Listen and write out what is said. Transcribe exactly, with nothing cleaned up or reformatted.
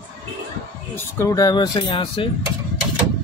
Screw driver से यहाँ से।